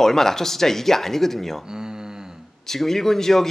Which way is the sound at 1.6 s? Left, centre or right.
Centre.